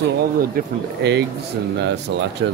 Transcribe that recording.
So all the different eggs and sriracha.